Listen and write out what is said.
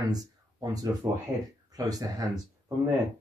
Hands onto the floor, head close to hands. From there,